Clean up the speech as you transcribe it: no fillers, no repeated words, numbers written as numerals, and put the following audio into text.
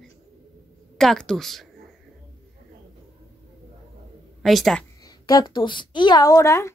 Cactus. Ahí está. Cactus. Y ahora.